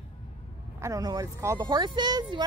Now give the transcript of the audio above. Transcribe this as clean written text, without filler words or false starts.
I don't know what it's called. The horses? You want